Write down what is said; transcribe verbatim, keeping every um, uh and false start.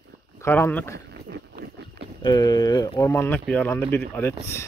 Karanlık, e, ormanlık bir alanda bir adet.